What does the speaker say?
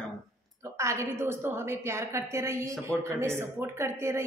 तो आगे भी दोस्तों हमें प्यार करते रहिए, सपोर्ट करते रहिए। हमें सपोर्ट करते रहिए।